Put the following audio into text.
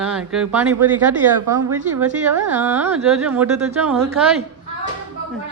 હા, કે પાણીપુરી ખાધી, હવે પાઉંભાજી પછી હવે. હા, જોજો, મોઢું તો ચમ હલખાય.